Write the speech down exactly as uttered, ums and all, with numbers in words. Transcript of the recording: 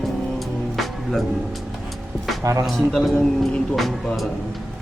Vlog mo. Parang As in talagang hihintuan mo para ano.